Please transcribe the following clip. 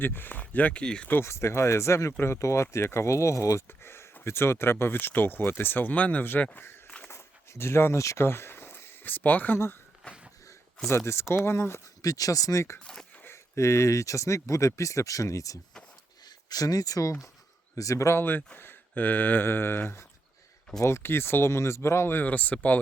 Як і хто встигає землю приготувати, яка волога, от від цього треба відштовхуватися. В мене вже діляночка спахана, задискована під часник. І часник буде після пшениці. Пшеницю зібрали, валки солому не збирали, розсипали.